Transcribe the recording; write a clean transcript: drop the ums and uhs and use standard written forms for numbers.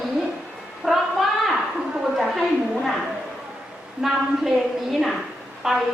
นี้ เพราะว่าคุณครูจะให้หนูน่ะ นำเพลงนี้น่ะไป